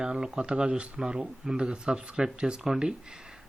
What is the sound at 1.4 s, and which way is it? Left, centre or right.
Speech, centre.